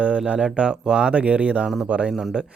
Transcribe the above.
ലാലേട്ട വാത കയറിയതാണെന്ന് പറയുന്നുണ്ട്.